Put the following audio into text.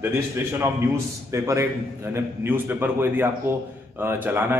Registration of news paper act, यानी news paper को यदि आपको चलाना।